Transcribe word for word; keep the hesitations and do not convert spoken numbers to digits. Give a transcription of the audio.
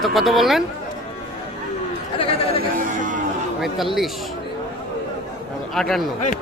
তো কত বললেন? পঁয়তাল্লিশ, আটান্ন।